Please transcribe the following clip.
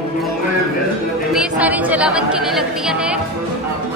तो ये सारी जलावन के लिए लकड़ियाँ हैं।